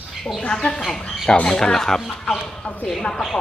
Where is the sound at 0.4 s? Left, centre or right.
Left.